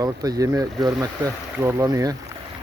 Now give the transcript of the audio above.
Balık da yemi görmekte zorlanıyor.